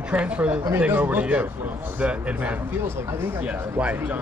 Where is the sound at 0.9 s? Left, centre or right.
Right.